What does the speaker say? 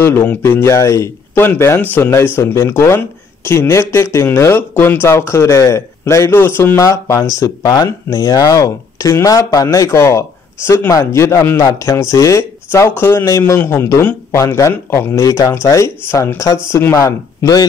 လူင်ပဵၼ်ယႂ်ႇ ပူၼ်ႉပႅၼ်သုၼ်ႇလႆႈသုၼ်ႇပဵၼ်ၵူၼ်း ၶီႇၼဵၵ်းတဵၵ်းတဵင်ၼိူဝ်ၵူၼ်းၸၢဝ်းၶိူဝ်းလႄႈ လႆႈလူႉသုမ်းမႃးပၢၼ်သိုပ်ႇပၢၼ်ၼႆယဝ်ႉ။ ထိုင်မႃးပၢၼ်ၼႆႉၵေႃႈ သိုၵ်းမၢၼ်ႈယိုတ်းဢမ်ႇၼၢတ်ႈထႅင်ႈသေ ၸၢဝ်းၶိူဝ်းၼႂ်းမိူင်းႁူမ်ႈတုမ် ဢွၼ်ၵၼ်ဢွၵ်ႇၼႄၵၢင်ၸႂ် သၢၼ်ၶတ်းသိုၵ်းမၢၼ်ႈ လူၺ်ႈ